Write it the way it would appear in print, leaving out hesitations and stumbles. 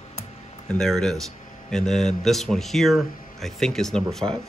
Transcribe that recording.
And there it is. And then this one here, I think is number 5.